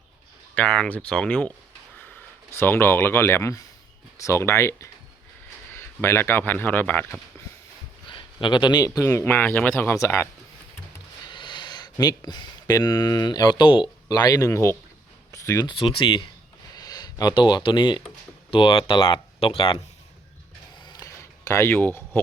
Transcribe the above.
กลาง 12 นิ้ว 2 ดอกแล้วก็แหลม 2 ได ใบละ 9,500 บาทครับ แล้วก็ตัวนี้เพิ่งมายังไม่ทำความสะอาด mix เป็น Alto Light 16004 Alto ครับตัวนี้ตัวตลาดต้องการ ขายอยู่